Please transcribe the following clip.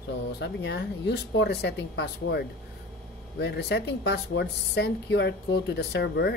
So, sabi niya, use for resetting password. When resetting password, send QR code to the server.